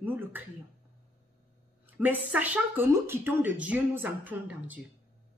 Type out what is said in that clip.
Nous le crions. Mais sachant que nous quittons de Dieu, nous entrons dans Dieu.